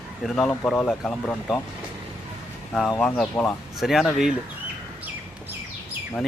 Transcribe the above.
இருந்தாலும் பரவாயில்ல, கிளம்புறோன்ட்டோம். வாங்க போகலாம். சரியான வெயில். மணி.